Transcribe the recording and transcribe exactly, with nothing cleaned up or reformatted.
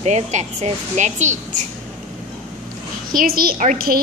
Booth that says, "Let's eat." Here's the arcade.